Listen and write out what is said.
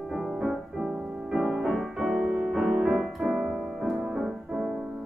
(no speech)